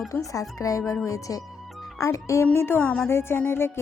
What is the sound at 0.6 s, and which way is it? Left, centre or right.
Speech, left.